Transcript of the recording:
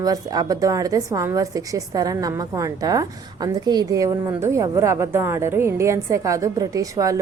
అబద్ధం ఆడితే స్వామివారు శిక్షిస్తారని నమ్మకం అంట. అందుకే ఈ దేవుని ముందు ఎవరు అబద్ధం ఆడరు. ఇండియన్సే కాదు, బ్రిటిష్ వాళ్ళు.